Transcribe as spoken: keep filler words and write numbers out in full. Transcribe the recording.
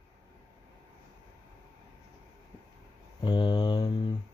Ähm,